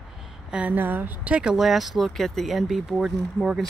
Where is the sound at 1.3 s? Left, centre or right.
Centre.